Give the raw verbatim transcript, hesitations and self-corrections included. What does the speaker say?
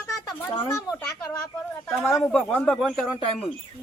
તમારે મોટા કરવા પડે. તમારા હું ભગવાન ભગવાન કરવાનો ટાઈમ.